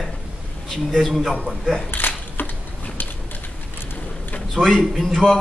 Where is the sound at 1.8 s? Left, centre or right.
Left.